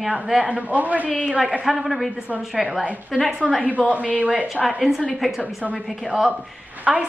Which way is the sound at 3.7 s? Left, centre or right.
Right.